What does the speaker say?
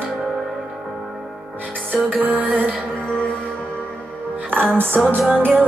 So good. I'm so drunk in